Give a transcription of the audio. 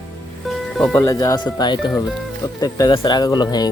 কপালে যা আছে তাই তো হবে। প্রত্যেকটা গাছের আগাগুলো ভেঙে।